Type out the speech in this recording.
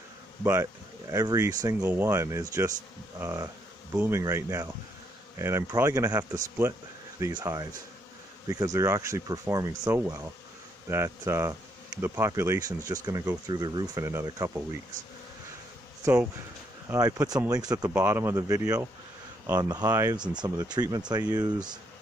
But every single one is just booming right now. And I'm probably going to have to split these hives because they're actually performing so well that the population is just going to go through the roof in another couple weeks. So I put some links at the bottom of the video on the hives and some of the treatments I use.